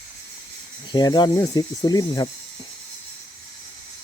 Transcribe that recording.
แคดอนมิวสิกสุรินทร์ครับ